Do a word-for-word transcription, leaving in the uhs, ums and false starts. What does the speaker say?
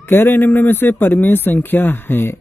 कह रहे हैं निम्न में से परिमेय संख्या है।